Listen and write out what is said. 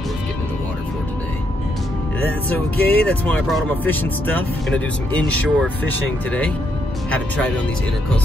Worth getting in the water for today. That's okay, that's why I brought all my fishing stuff. Gonna do some inshore fishing today. Haven't tried it on these intercoastal.